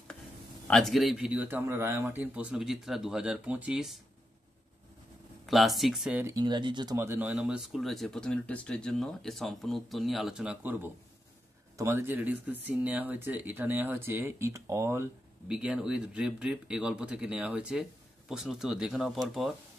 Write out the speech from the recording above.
আজকের এই ভিডিওতে আমরা রায় মার্টিন প্রশ্নবিচিত্রা 2025 ক্লাস সিক্সের ইংরাজি যে তোমাদের 9 নম্বর স্কুল রয়েছে, প্রথম ইউনিট টেস্টের জন্য এর সম্পূর্ণ উত্তর নিয়ে আলোচনা করব। তোমাদের যে reading skill scene নেওয়া হয়েছে, এটা নেওয়া হয়েছে "It All Began with Drip Drip" এই গল্প থেকে নেওয়া হয়েছে। প্রশ্ন উত্তর দেখে নাও পরপর।